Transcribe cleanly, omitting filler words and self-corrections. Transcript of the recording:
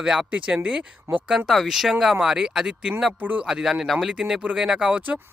వ్యాప్తి చెంది మొక్కంతా విషంగా మారి అది తిన్నప్పుడు అది దాన్ని నమిలి తినే పురుగైనా కావచ్చు.